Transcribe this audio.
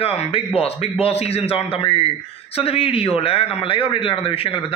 Bigg Boss season 7 Tamil. So இந்த வீடியோவில் நம்ம லைவ் அப்டேட்டில் நடந்த விஷயங்கள் பற்றி.